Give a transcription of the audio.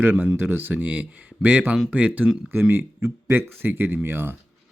만들었으니 매 방패에 든 금이 600세겔이며.